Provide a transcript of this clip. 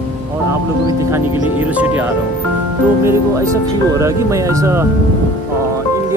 और आप लोगों को भी दिखाने के लिए एरोसिटी आ रहा हूँ। तो मेरे को ऐसा फील हो रहा है कि मैं ऐसा इंडिया।